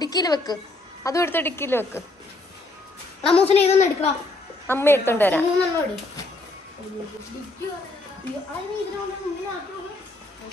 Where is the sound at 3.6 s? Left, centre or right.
Left.